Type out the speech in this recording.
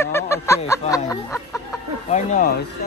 No? Okay, fine. Why no? It's